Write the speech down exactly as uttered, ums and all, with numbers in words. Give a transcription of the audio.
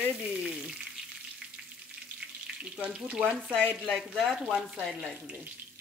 Ready. You can put one side like that, one side like this.